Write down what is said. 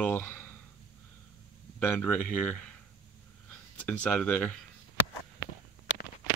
Little bend right here. It's inside of there.